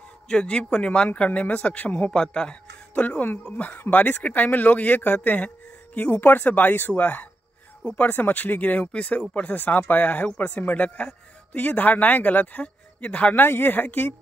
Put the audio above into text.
जो जीव को निर्माण करने में सक्षम हो पाता है। तो बारिश के टाइम में लोग ये कहते हैं कि ऊपर से बारिश हुआ है, ऊपर से मछली गिरे, ऊपर से सांप आया है, ऊपर से मेढक आया। तो ये धारणाएँ गलत हैं। ये धारणा ये है कि।